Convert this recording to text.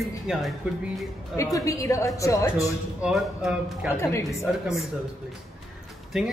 Yeah, it could be. It could be either a church or a community service. Or a community service place. Thing.